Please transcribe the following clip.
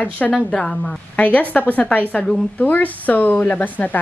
Add siya ng drama. I guess tapos na tayo sa room tour, so labas na tayo.